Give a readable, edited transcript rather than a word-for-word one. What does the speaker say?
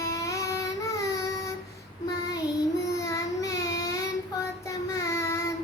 นะ ไม่เหมือนแม้นพจมาน